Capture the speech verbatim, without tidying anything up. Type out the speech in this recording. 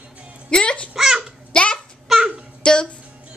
Yes. Death. Doof.